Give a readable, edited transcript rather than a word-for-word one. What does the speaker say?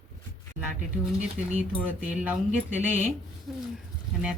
Latte ठेवून घेतलेली, थोडं तेल लावून घेतलेलं आहे आणि.